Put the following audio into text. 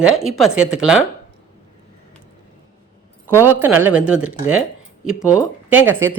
இப்போ சேர்த்துக்கலாம். கோவக்காய் நல்லா வெந்து வந்திருக்குங்க. இப்போது தேங்காய் சேர்த்து.